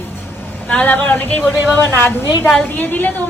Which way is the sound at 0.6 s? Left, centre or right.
Left.